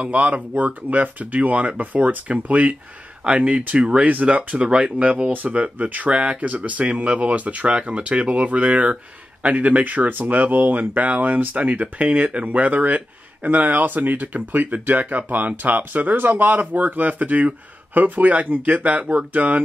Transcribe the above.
A lot of work left to do on it before it's complete. I need to raise it up to the right level so that the track is at the same level as the track on the table over there. I need to make sure it's level and balanced. I need to paint it and weather it. And then I also need to complete the deck up on top. So there's a lot of work left to do. Hopefully I can get that work done.